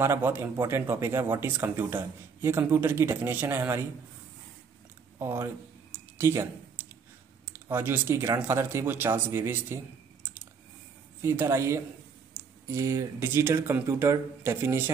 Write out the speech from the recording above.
हमारा बहुत important topic है, what is computer. ये कंप्यूटर की डेफिनेशन है हमारी, और ठीक है, और जो इसकी ग्रैंडफादर थे वो चार्ल्स बेबेज थे। फिर इधर आइए, ये digital computer definition.